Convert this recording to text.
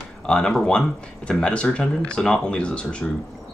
Number one, it's a metasearch engine. So not only does it search through